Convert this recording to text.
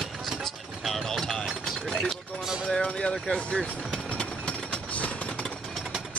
Inside the car at all times. There's people going over there on the other coasters.